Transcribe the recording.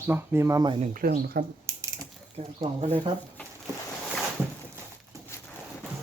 เนาะมีมาใหม่หนึ่งเครื่องนะครับ แกะกล่องกันเลยครับ